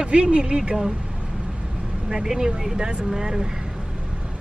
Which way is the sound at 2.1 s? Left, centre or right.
Centre.